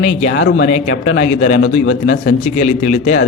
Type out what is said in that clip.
ಯಾರು ಮನೆಯ ಕ್ಯಾಪ್ಟನ್ ಆಗಿದ್ದಾರೆ ಅನ್ನೋದು ಇವತ್ತಿನ ಸಂಚಿಕೆಯಲ್ಲಿ ತಿಳಿಯುತ್ತೆ.